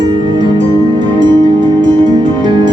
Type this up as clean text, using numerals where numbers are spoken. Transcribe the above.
(no speech)